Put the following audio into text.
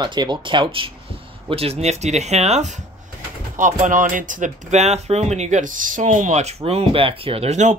Not table, couch, which is nifty to have. Hopping on into the bathroom, and you got so much room back here. There's no